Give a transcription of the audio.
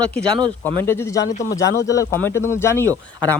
কি জানো? কমেন্টে যদি জানি তোমরা জানো তাহলে কমেন্টে তুমি জানিও। আর।